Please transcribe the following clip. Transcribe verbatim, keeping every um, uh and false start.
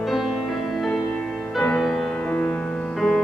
(no speech)